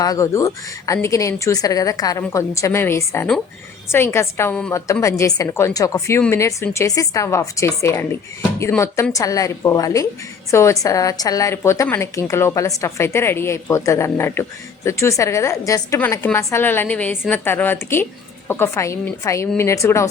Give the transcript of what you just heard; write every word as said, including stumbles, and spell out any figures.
బాగోదు. అందుకే నేను చూసారు కదా, కారం కొంచెమే వేసాను. సో ఇంకా స్టవ్ మొత్తం బంద్ చేశాను. కొంచెం ఒక ఫ్యూ మినిట్స్ ఉంచేసి స్టవ్ ఆఫ్ చేసేయండి. ఇది మొత్తం చల్లారిపోవాలి. సో చల్లారిపోతే మనకి ఇంకా లోపల స్టఫ్ అయితే రెడీ అయిపోతుంది అన్నట్టు. సో చూసారు కదా, జస్ట్ మనకి మసాలాలన్నీ వేసిన తర్వాతకి ఒక five five minutes కూడా.